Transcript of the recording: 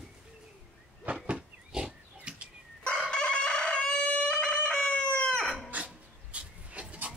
(no speech)